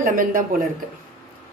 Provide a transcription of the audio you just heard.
Lemon தான் போல இருக்கு.